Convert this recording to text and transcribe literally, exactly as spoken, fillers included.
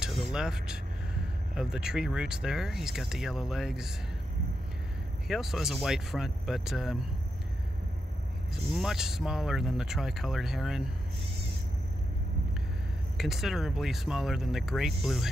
To the left of the tree roots there, he's got the yellow legs. He also has a white front, but um, he's much smaller than the tricolored heron. Considerably smaller than the great blue